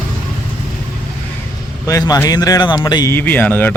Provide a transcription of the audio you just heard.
അപ്പോൾ മഹീന്ദ്രയുടെ നമ്മുടെ EV ആണ് കേട്ടോ.